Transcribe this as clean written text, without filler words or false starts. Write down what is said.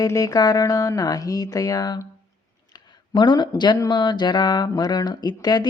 कारण नाही तया. म्हणून जन्म, जरा, मरण इत्यादी.